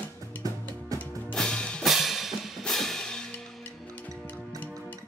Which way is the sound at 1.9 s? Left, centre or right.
Centre.